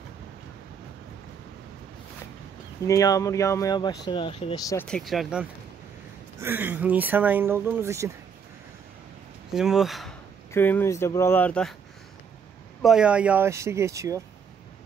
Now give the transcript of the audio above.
Yine yağmur yağmaya başladı arkadaşlar tekrardan. Nisan ayında olduğumuz için bizim bu köyümüzde buralarda bayağı yağışlı geçiyor.